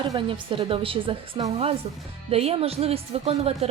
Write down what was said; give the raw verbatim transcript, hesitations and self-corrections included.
Зварювання в середовищі захисного газу дає можливість виконувати.